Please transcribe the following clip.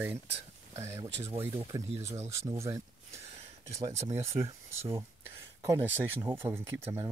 Vent, which is wide open here as well, a snow vent, just letting some air through. So condensation, hopefully we can keep to a minimum.